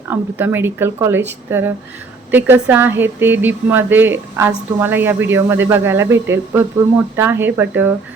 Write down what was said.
Amruta medical college. तर ते कसं आहे ते डीपमध्ये आज तुम्हाला या व्हिडिओमध्ये बघायला भेटेल. भरपूर मोठं आहे, बट.